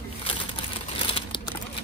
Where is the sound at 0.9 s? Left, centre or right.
Centre.